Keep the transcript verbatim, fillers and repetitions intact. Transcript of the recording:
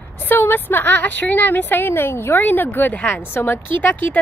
So, mas maa-assure namin sa'yo na you're in a good hands. So, magkita-kita.